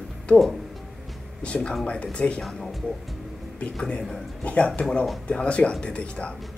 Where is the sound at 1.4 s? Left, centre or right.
Left.